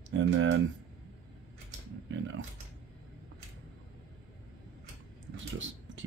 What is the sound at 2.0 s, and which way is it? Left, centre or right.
Speech, right.